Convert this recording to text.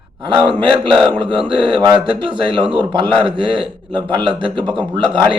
ஆனால் மேற்கில் உங்களுக்கு வந்து தெற்கு சைடில் வந்து ஒரு பள்ளம் இருக்குது, இல்லை பள்ளம் தெற்கு பக்கம் ஃபுல்லாக காலி.